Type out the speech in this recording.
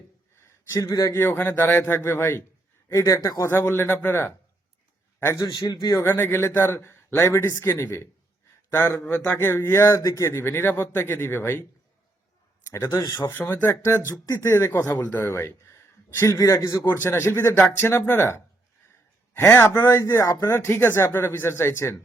শিল্পীরা গিয়ে ওখানে দাঁড়ায় থাকবে ভাই, এইটা একটা কথা বললেন আপনারা? একজন শিল্পী ওখানে গেলে তার লাইবিলিটিস কে নিবে, তাকে ইয়া কে দিবে, নিরাপত্তা কে দিবে ভাই? এটা তো সবসময় তো একটা যুক্তিতে কথা বলতে হবে ভাই। শিল্পীরা কিছু করছে না, শিল্পীদের ডাকছেন আপনারা? হ্যাঁ, আপনারা এই যে আপনারা ঠিক আছে, আপনারা বিচার চাইছেন।